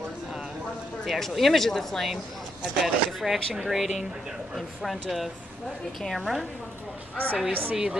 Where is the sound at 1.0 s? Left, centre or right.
Centre.